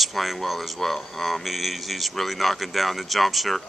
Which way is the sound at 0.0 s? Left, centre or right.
Centre.